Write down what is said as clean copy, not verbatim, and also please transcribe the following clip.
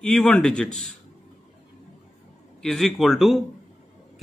Even digits is equal to.